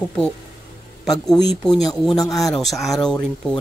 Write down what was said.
Po, pag uwi po niya unang araw, sa araw rin po.